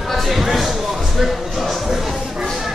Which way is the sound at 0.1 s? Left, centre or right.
Centre.